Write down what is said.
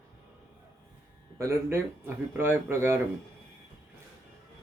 പലരുടെയും അഭിപ്രായപ്രകാരം.